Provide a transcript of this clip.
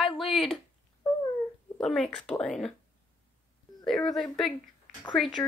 Lead. Let me explain. There was a big creature.